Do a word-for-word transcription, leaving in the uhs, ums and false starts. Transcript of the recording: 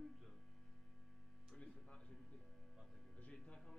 Oui, mais c'est pas, j'ai lutté. Ah, ta gueule. J'ai éteint quand même.